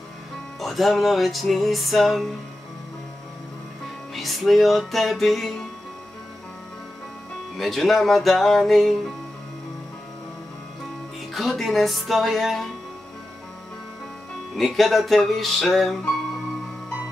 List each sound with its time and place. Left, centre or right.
0.6 s music: centre
4.1 s music: centre
7.5 s music: centre
11.3 s music: centre
14.5 s music: centre